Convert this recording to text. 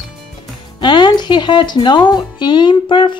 And he had no imperfections.